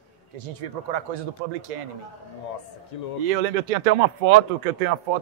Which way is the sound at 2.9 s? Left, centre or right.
Left.